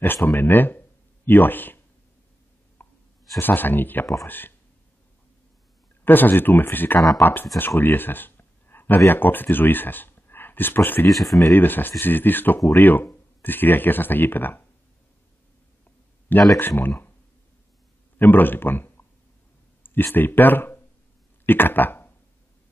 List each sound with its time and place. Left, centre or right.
0.0 s speech: left
2.8 s plop: left
3.3 s speech: left
6.0 s speech: left
11.1 s speech: centre
11.5 s speech: left
16.5 s speech: left
18.2 s speech: left